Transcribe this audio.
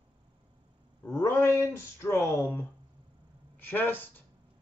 Ryan Strome, chest.